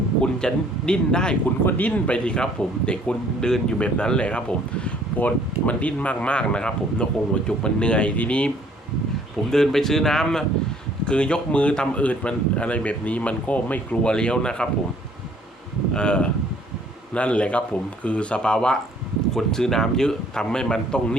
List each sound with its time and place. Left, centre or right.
0.2 s a man's voice: centre
1.5 s speech: left
9.5 s a man's voice: centre
11.0 s speech: centre
14.0 s a man's voice: centre
16.0 s a man's voice: left